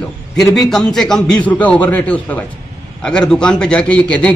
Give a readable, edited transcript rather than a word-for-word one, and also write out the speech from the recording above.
फिर भी कम से कम 20 रुपए ओवर रेट है उस पर भाई। अगर दुकान पे जाके ये कह दें।